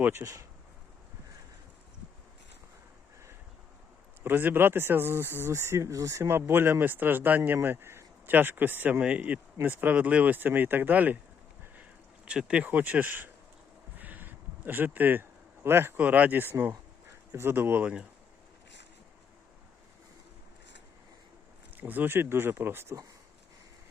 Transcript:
Хочеш? Розібратися з усіма болями, стражданнями, тяжкостями і несправедливостями і так далі? Чи ти хочеш жити легко, радісно і в задоволення? Звучить дуже просто.